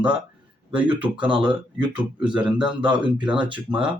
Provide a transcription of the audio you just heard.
Ve YouTube kanalı YouTube üzerinden daha ön plana çıkmaya.